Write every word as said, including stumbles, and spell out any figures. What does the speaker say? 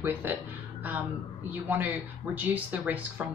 With it, um, you want to reduce the risk from